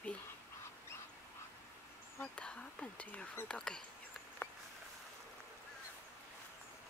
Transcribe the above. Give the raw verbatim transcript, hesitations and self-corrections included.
What happened to your foot? Okay.